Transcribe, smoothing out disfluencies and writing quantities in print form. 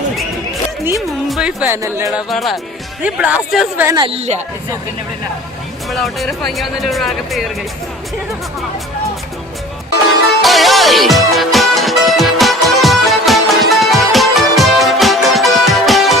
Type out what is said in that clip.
നീ മുംബൈ ഫാൻ അല്ലേടാ? പറ, നീ ബ്ലാസ്റ്റേഴ്സ് ഫാൻ അല്ല. നമ്മൾ ഓട്ടോഗ്രാഫ് വാങ്ങി വന്നിട്ട് അകത്ത് കയറി.